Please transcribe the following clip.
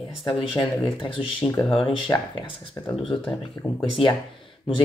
Stavo dicendo che il 3 su 5 favorisce Akragas rispetto al 2 su 3, perché comunque sia Musei.